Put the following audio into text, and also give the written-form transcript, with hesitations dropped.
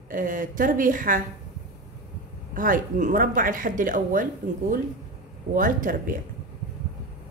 تربيعها هاي مربع الحد الأول نقول y تربيع.